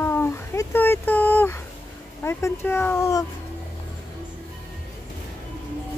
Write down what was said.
Ito. iPhone 12.